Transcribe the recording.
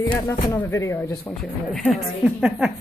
You got nothing on the video. I just want you to know that.